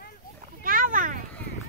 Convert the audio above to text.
I got one.